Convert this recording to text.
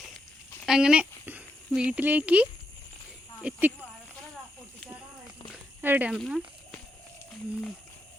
അങ്ങനെ വീട്ടിലേക്ക് എത്തി. എവിടെ അമ്മ?